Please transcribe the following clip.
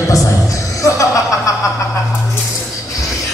Pasay.